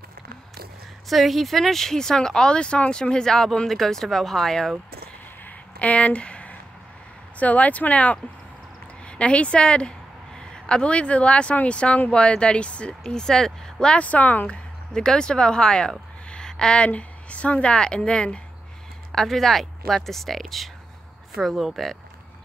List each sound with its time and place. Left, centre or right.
1.0 s speech: centre
5.4 s a sound: left
7.3 s a woman's voice: left
13.0 s speech: centre
13.9 s speech: left
14.9 s speech: centre
19.1 s speech: centre